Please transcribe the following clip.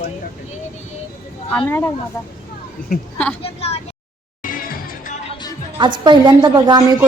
आम्ही नाही टाकणार आता. आज पहिल्यांदा बघा आम्ही.